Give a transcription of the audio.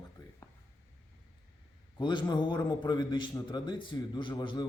Коли ж ми говоримо про ведичну традицію, дуже важливо.